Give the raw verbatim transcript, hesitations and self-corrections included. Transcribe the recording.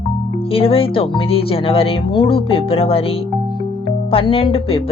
ఇరవై తొమ్మిది జనవరి, మూడు ఫిబ్రవరి, పన్నెండు ఫిబ్రవరి.